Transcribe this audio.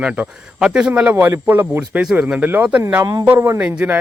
കേട്ടോ. അത്യാവശ്യം നല്ല വലിപ്പമുള്ള ബൂട്ട് സ്പേസ് വരുന്നുണ്ട്. ലോകത്തെ നമ്പർ 1 എഞ്ചിനായ.